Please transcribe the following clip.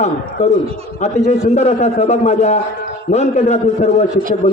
करून अतिशय सुंदर असा सहभाग माझ्या मन केंद्रातील सर्व शिक्षक.